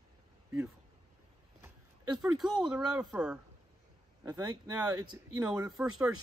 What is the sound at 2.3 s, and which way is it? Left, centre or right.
Speech, centre.